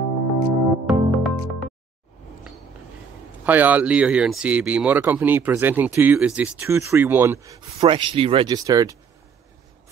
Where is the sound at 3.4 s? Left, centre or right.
Centre.